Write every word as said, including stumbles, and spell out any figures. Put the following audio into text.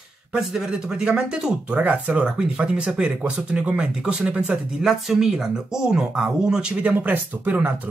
Penso di aver detto praticamente tutto, ragazzi. Allora, quindi fatemi sapere qua sotto nei commenti cosa ne pensate di Lazio-Milan uno a uno. Ci vediamo presto per un altro